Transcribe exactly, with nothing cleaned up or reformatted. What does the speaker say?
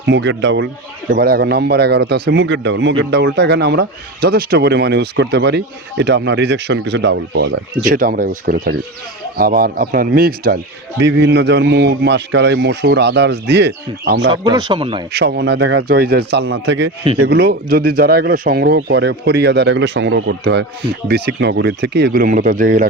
মুগের ডাউল। এবার এখন নাম্বার এগারোতে আছে মুগের ডাউল। মুগের ডাউলটা এখানে আমরা যথেষ্ট পরিমাণে ইউজ করতে পারি। এটা আপনার রিজেকশন কিছু ডাউল পাওয়া যায়, সেটা আমরা ইউজ করে থাকি। আবার আপনার মিক্সড ডাল, বিভিন্ন যেমন মুগ, মাসকালাই, মসুর, আদার্স দিয়ে আমরা সবগুলোর সমন্বয় সমন্বয় দেখা যাচ্ছে ওই যে চালনা থেকে এগুলো যদি যারা এগুলো সংগ্রহ করে, ফরিয়াদার এগুলো সংগ্রহ করতে হয় বেসিক নগরী থেকে, এগুলো মূলত যে এলাকা।